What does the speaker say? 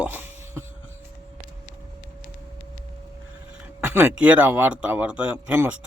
અને કેરા વાર્તા વાર્તા ફેમસ.